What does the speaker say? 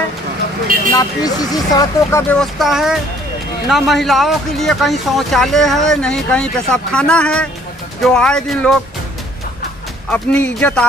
ना पीसीसी सड़कों का व्यवस्था है, ना महिलाओं के लिए कहीं शौचालय है, नहीं कहीं पेशाब खाना है। जो आए दिन लोग अपनी इज्जत।